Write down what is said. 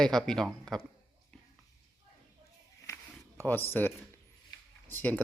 ครับพี่น้องครับ คอเสิร์ต เซียน